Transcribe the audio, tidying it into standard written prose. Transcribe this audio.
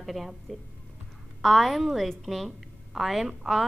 करें आपसे। I am listening, I am.